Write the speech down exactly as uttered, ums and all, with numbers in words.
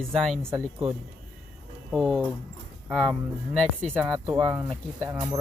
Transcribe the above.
Design sa likod. O um, next is ang ato ang nakita nga.